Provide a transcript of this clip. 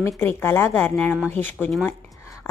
Mimicry കലാകാരനാണ് മഹേഷ് കുഞ്ഞുമോൻ.